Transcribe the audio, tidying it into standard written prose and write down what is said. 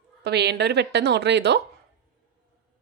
അപ്പോൾ വേണ്ടവർ പെട്ടെന്ന് ഓർഡർ ചെയ്തോ.